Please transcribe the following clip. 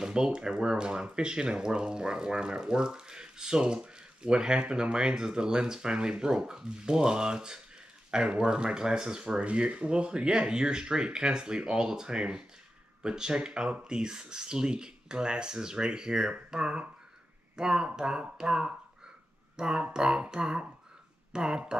The boat. I wear them while I'm fishing. I wear them while I'm at work. So what happened to mine is the lens finally broke, but I wore my glasses for a year. Well, yeah, a year straight, constantly, all the time. But check out these sleek glasses right here.